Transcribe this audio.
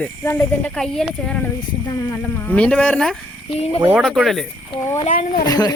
ഇതുണ്ട്, ഇതെന്റെ കയ്യിലെ ചേറാണ്. ഇതാണ് നല്ല മീന്റെ പേരെന്നാ? ഓടക്കുഴല്. കോലാനെന്ന് പറഞ്ഞ.